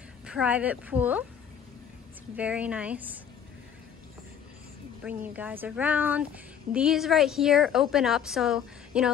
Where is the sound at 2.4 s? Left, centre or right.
Centre.